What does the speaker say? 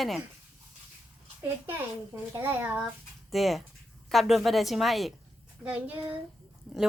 เนี่ย ปิดไงมันก็เลยออก เจ้กลับโดนประเดี๋ยวชิมาอีก เดินอยู่ หรือ